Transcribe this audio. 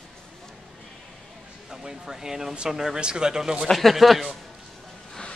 I'm waiting for a hand and I'm so nervous because I don't know what you're gonna do.